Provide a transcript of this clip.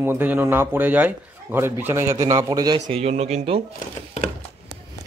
মধ্যে যেন না পড়ে যায়, ঘরের বিছানায় যাতে না পড়ে যায়, সেই জন্য কিন্তু।